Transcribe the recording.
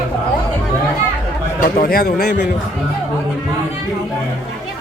ก็ต่อแถวตรงไหนไม่รู้